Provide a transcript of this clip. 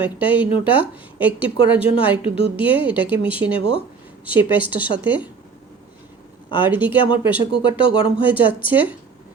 একটা ইনোটা অ্যাক্টিভ করার জন্য আরেকটু দুধ দিয়ে এটাকে মিশিয়ে নেব সেই পেস্টটার সাথে। আর এদিকে আমার প্রেশার কুকারটাও গরম হয়ে যাচ্ছে।